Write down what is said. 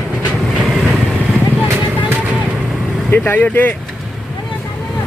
Dik, ayo, Dik.